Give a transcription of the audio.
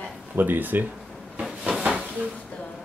What do you say? Give the.